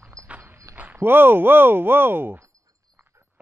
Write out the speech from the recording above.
Wow, wow, wow.